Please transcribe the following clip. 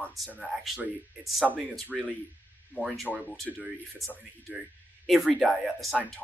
And that actually it's something that's really more enjoyable to do if it's something that you do every day at the same time.